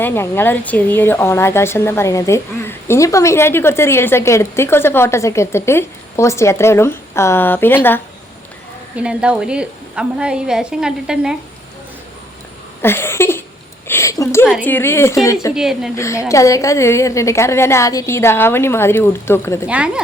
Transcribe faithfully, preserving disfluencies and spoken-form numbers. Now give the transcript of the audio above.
ഞങ്ങളൊരു ചെറിയൊരു ഓണാഘോഷം എന്ന് പറയുന്നത്. ഇനിയിപ്പോൾ മെയിനായിട്ട് കുറച്ച് റീൽസ് ഒക്കെ എടുത്ത് കുറച്ച് ഫോട്ടോസൊക്കെ എടുത്തിട്ട് പോസ്റ്റ് ചെയ്യാം, അത്രേ ഉള്ളൂ. ആ, പിന്നെന്താ? പിന്നെന്താ, ഒരു നമ്മളെ ഈ വേഷം കണ്ടിട്ട് തന്നെ എനിക്ക് ചെറിയ എനിക്കൊരു ചിരി വരുന്നുണ്ട് എന്നെ. എനിക്ക് അതിനേക്കാൾ ചെറിയ വരുന്നുണ്ട്, കാരണം ഞാൻ ആദ്യമായിട്ട് ഈ ധാവണി മാതിരി ഉടുത്ത് നോക്കുന്നത്. ഞാനും.